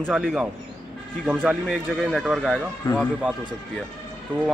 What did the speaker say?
घमशाली गांव की घमशाली में एक जगह नेटवर्क आएगा, वहाँ पे बात हो सकती है। तो वो।